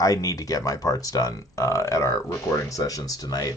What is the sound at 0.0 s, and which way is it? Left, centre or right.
Speech, left.